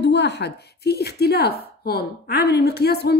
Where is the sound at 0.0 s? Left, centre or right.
Left.